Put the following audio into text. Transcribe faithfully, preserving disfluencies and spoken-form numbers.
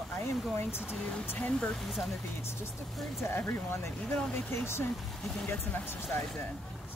I am going to do ten burpees on the beach just to prove to everyone that even on vacation, you can get some exercise in.